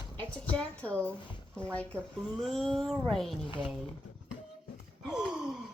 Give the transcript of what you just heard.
It's gentle, like a blue rainy day.